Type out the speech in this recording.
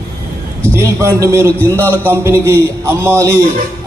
Steel plant మీరు జిందాల్ కంపెనీకి అమ్మాలి.